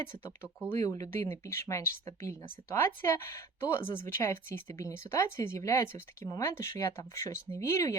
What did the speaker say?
Тобто, коли у людини більш-менш стабільна ситуація, то зазвичай в цій стабільній ситуації з'являються ось такі моменти, що я там в щось не вірю, я